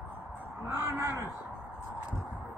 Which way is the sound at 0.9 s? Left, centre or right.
Right.